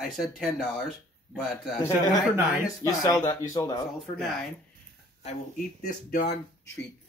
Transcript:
I said $10, but You sold for 9. You sold out. You sold out. Sold for 9. I will eat this dog treat.